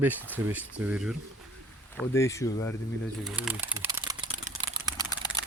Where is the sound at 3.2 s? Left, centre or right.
Centre.